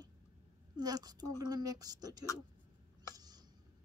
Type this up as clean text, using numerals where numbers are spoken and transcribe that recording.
Next, we're going to mix the two.